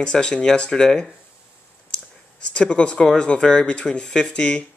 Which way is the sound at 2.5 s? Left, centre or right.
Centre.